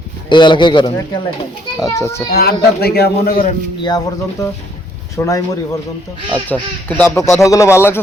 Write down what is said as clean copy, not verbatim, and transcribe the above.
এই এলাকায় করেন? এক এলাকায়। আচ্ছা আচ্ছা। আড্ডা থেকে মনে করেন ইয়া পর্যন্ত, সোনাইমুড়ি পর্যন্ত। আচ্ছা, কিন্তু আপনার কথাগুলো ভালো লাগছে।